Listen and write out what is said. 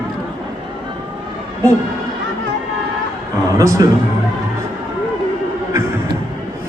뭐, 아, 알았어요.